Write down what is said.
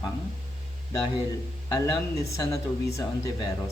Dahil alam ni Senator Risa Hontiveros.